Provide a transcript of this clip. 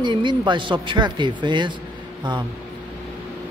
You mean by subtractive is